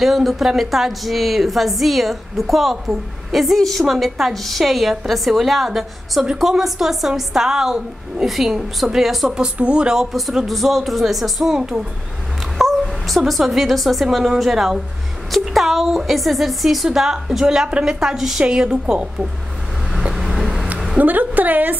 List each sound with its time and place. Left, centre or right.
0.0 s a woman's voice: centre
9.6 s speech: right
10.1 s a woman's voice: centre
11.5 s a woman's voice: centre
12.5 s speech: centre
14.0 s a woman's voice: centre
19.9 s vehicle: centre
21.0 s a sound: right